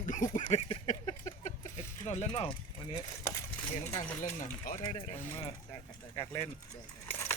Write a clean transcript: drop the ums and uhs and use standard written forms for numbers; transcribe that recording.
เอ๊ะพี่นนท์เล่นเปล่าวันนี้ผมต้องการคนเล่นหน่อย อ๋อได้ได้ได้ ไวเมอร์ ได้ครับได้ อยากเล่น ได้.